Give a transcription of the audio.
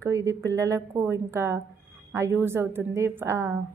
ఇది పిల్లలకు ఇంకా యూజ్ అవుతుంది.